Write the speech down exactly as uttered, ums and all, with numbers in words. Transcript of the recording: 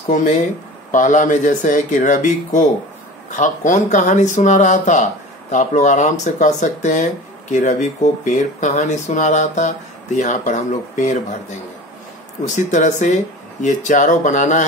को में पहला में जैसे है कि रवि को कौन कहानी सुना रहा था, तो आप लोग आराम से कह सकते हैं कि रवि को पेड़ कहानी सुना रहा था, तो यहाँ पर हम लोग पेड़ भर देंगे। उसी तरह से ये चारों बनाना है।